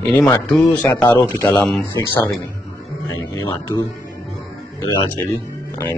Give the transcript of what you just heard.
Ini madu saya taruh di dalam freezer ini. Nah, ini madu royal jelly. Nah,